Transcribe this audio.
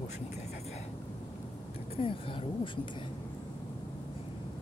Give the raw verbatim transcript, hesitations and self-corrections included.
Хорошенькая какая. Какая хорошенькая.